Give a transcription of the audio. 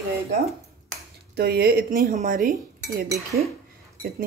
रहेगा। तो ये इतनी हमारी, ये देखिए इतनी।